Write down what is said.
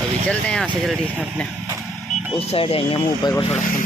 अभी चलते हैं यहाँ से जल्दी से अपने उस साइड आएंगे हम ऊपर को थोड़ा।